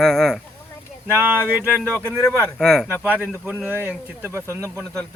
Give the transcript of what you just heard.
நான் வீட்டுல இருந்து உட்காந்துருப்பாரு. நான் பார்த்து இந்த பொண்ணு எங்க சித்தப்பா சொந்த பொண்ணு.